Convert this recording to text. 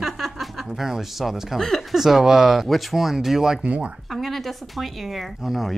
Apparently she saw this coming. So which one do you like more? I'm gonna disappoint you here. Oh no,